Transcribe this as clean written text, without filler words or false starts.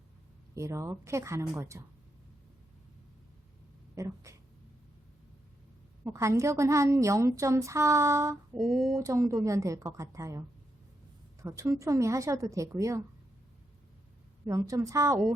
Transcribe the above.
이렇게 가는 거죠. 이렇게. 뭐 간격은 한 0.45 정도면 될 것 같아요. 더 촘촘히 하셔도 되고요. 0.45.